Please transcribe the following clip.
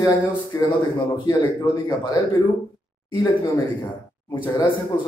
Años creando tecnología electrónica para el Perú y Latinoamérica. Muchas gracias por su